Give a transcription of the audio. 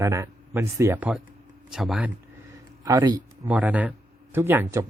ณะ มันเสียเพราะ ชาวบ้าน อริมรณะ ทุกอย่างจบ